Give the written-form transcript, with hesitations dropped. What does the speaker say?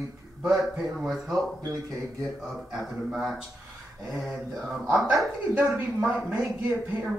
But Peyton Royce helped Billie Kay get up after the match. And I think WWE may get Peyton